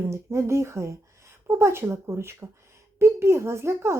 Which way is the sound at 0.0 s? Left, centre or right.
Right.